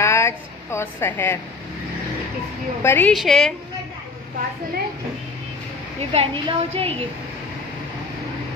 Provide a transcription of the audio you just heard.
राज और सहर परीश है। ये वैनिला हो जाएगी।